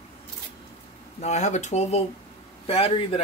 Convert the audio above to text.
Now I have a 12 volt battery that